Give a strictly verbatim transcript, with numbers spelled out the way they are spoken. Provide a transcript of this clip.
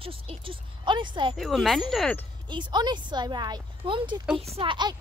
Just, it just, honestly. It were mended. It's honestly right. Mum did this like egg.